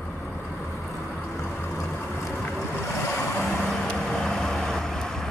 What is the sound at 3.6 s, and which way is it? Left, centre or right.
Vehicle, centre.